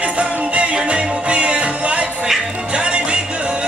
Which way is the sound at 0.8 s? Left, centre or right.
Right.